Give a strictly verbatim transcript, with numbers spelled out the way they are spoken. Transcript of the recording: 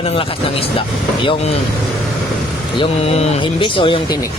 Ng lakas ng isda? Yung yung himbis o yung tinik?